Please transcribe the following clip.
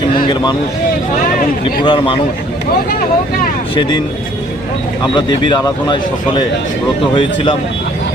পশ্চিমবঙ্গের মানুষ এবং ত্রিপুরার মানুষ সেদিন আমরা দেবীর আরাধনায় সকলে ব্রত হয়েছিলাম।